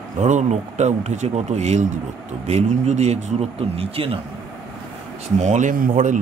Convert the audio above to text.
ধরো লোকটা উঠেছে কত? এল দূরত্ব। বেলুন যদি এক্স দূরত্ব নিচে নামে, স্মল এম ভরের।